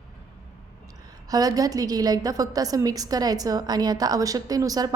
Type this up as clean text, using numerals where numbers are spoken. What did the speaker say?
हळद घातली की हिला एकदा फक्त असं मिक्स करायचं आणि आता आवश्यकतेनुसार.